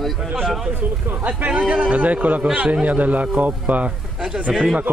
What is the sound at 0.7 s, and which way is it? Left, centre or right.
Speech, right.